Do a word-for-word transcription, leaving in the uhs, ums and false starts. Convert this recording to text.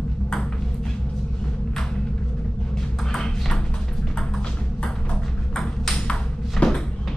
(no speech)